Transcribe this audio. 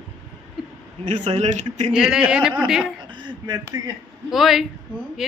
ನೀವು ಸೈಲೆಂಟ್ ತಿನ್ನಿ. ಏನೇ ಪುಟಿ? ಮೆತ್ತಿಗೆ. ಓಯ್.